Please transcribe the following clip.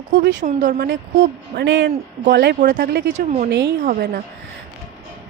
খুবই সুন্দর, মানে খুব মানে গলায় পরে থাকলে কিছু মনেই হবে না।